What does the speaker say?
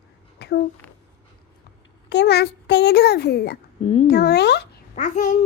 ঠুকে মাছ থেকে ধরে ফেললো। ধরে মাছের।